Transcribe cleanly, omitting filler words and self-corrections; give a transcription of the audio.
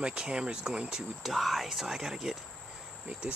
My camera's going to die, so I gotta make this.